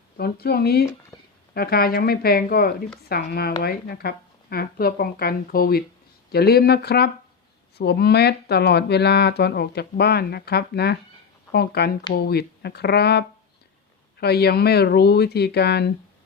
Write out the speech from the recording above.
ตอนช่วงนี้ ราคายังไม่แพงก็รีบสั่งมาไว้นะครับเพื่อป้องกันโควิด อย่าลืมนะครับ สวมแมสตลอดเวลาตอนออกจากบ้านนะครับนะ ป้องกันโควิดนะครับ ใครยังไม่รู้วิธีการ